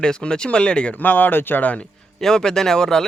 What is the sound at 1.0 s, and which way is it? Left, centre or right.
Speech, left.